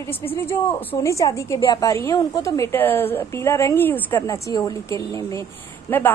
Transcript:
Specially जो सोने चांदी के व्यापारी हैं उनको तो पीला रंग ही यूज करना चाहिए होली खेलने में। मैं।